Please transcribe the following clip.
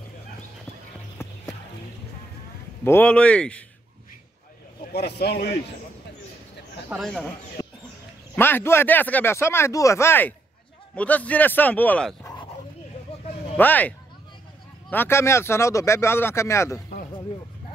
Boa, Luiz. O coração, Luiz. Não parar ainda não. Mais duas dessas, Gabriel. Só mais duas, vai. Mudança de direção, boa, Lázaro. Vai. Dá uma caminhada, seu Arnaldo. Bebe água, dá uma caminhada. Ah, valeu.